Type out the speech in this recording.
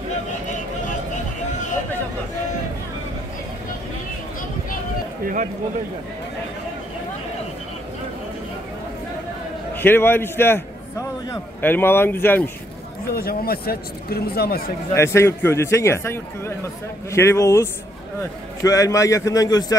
İyi hadi kolay gelsin. Şerif hayırlı işler. Sağ ol hocam. Elma alan güzelmiş. Güzel hocam, Amasya, kırmızı Amasya güzel. Esenyurt köyü desen ya. Esenyurt köyü elması. Kırmızı. Şerif Oğuz. Evet. Şu elmayı yakından göster.